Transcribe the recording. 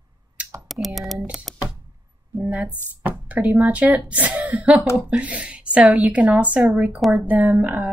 And that's pretty much it. So you can also record them.